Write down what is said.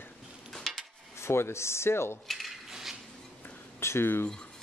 For the sill to